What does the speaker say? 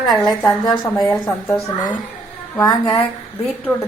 தஞ்சாவூர் சமையல் சந்தோஷினி. வாங்க, பீட்ரூட்.